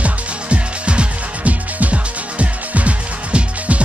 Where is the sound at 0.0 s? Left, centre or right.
Right.